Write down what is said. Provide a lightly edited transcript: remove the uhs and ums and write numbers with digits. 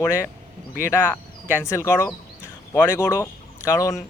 করে বিয়েটা ক্যান্সেল করো, পরে করো, কারণ।